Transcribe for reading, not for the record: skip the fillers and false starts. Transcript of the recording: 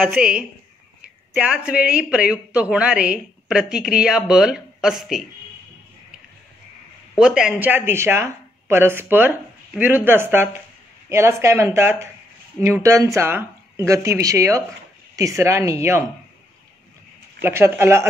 चे त्याचवेळी प्रयुक्त होणारे प्रतिक्रिया बल असते व त्यांच्या दिशा परस्पर विरुद्ध असतात. यालाच काय म्हणतात? न्यूटनचा गतिविषयक तिसरा नियम. लक्षात आला?